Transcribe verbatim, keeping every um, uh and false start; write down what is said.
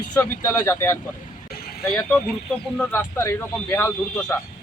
বিশ্ববিদ্যালয় যাতায়াত করে। তাই এত গুরুত্বপূর্ণ রাস্তার এইরকম বেহাল দুর্দশা।